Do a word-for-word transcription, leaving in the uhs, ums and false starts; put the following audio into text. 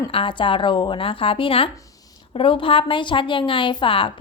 อาจาโรนะคะพี่นะ รูปภาพไม่ชัดยังไงฝาก